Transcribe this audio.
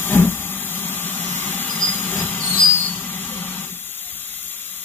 (no speech)